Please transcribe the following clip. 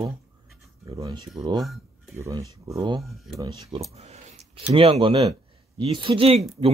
이런 식으로, 이런 식으로, 이런 식으로. 중요한 거는 이 수직